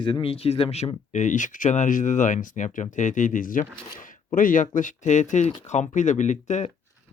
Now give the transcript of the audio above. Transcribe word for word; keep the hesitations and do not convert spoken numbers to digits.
İzledim. İyi ki izlemişim. E, İş Güç Enerji'de de aynısını yapacağım. T Y T'yi de izleyeceğim. Burayı yaklaşık T Y T kampıyla birlikte.